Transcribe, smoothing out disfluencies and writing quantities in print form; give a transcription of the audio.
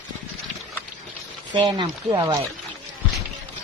แช่น้ำเกลือไว้